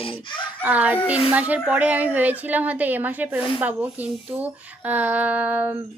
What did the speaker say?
আর 3 মাসের পরে আমি ভেবেছিলাম হয়তো এ মাসে পেমেন্ট পাবো, কিন্তু।